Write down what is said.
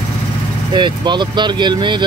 Evet, balıklar gelmeye